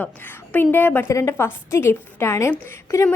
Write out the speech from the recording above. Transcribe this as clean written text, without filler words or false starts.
അപ്പോൾ എന്റെ ബർത്ത്ഡേന്റെ ഫസ്റ്റ് ഗിഫ്റ്റാണ്. പിന്നെ.